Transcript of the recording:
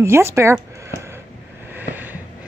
Yes, Bear.